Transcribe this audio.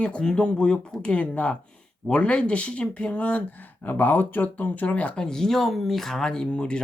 공동부유 포기했나? 원래 이제 시진핑은 마오쩌둥처럼 약간 이념이 강한 인물이라.